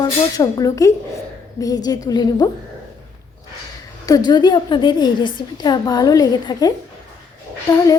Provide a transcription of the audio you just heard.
পরপর সবগুলোকেই ভেজে তুলে নেব। তো যদি আপনাদের এই রেসিপিটা ভালো লেগে থাকে তাহলে